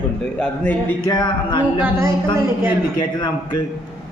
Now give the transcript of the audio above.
ഉണ്ട്. അത് നെല്ലിക്ക നല്ല മൂക്കാത്ത മൂത്ത നെല്ലിക്ക. നെല്ലിക്കായിട്ട് നമുക്ക്.